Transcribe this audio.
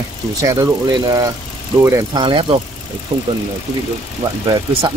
Chủ xe đã độ lên đôi đèn pha led rồi. Đấy, không cần quý vị các bạn về cứ sẵn.